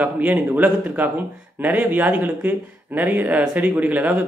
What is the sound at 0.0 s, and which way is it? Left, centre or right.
Speech, right.